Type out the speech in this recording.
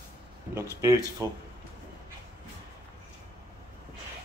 Looks beautiful.